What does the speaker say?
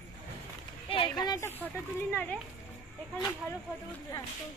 এখানে একটা ফটো তুলি না রে, এখানে ভালো ফটো উঠবে।